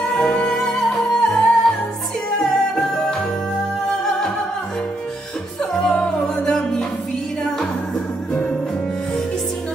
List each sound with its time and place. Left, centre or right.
0.1 s music: centre
5.6 s music: centre
8.3 s music: left